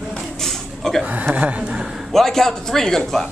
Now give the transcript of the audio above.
Okay. When I count to three, you're going to clap.